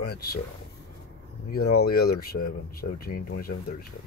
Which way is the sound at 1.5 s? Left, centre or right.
Left.